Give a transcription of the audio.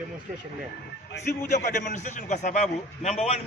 Demonstration leo? Sikuja kwa demonstration kwa sababu number one.